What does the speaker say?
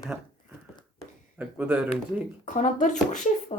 Bak bu da örümcek. Kanatları çok şeffaf.